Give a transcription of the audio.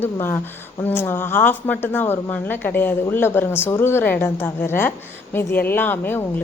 Half மட்டும்தான் வருமானலாம் கிடையாது. உள்ளே பாருங்கள், சொருகிற இடம் தவிர மீதி எல்லாமே உங்களுக்கு.